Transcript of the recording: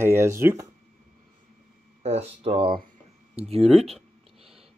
Helyezzük ezt a gyűrűt.